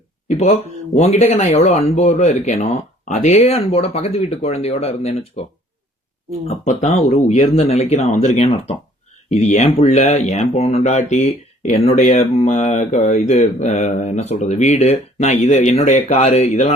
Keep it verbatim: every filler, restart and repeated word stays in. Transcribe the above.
இப்போ உன்கிட்ட நான் எவ்வளவு அன்போட இருக்கேனோ அதே அன்போட பக்கத்து வீட்டு குழந்தையோட இருந்தேன்னு வச்சுக்கோ, அப்பதான் ஒரு உயர்ந்த நிலைக்கு நான் வந்திருக்கேன்னு அர்த்தம். இது என் புள்ள, என் பொண்டாட்டி, என்னுடைய ம, க- இது அஹ், என்ன சொல்றது, வீடு, நான் இது என்னுடைய காரு, இதெல்லாம்.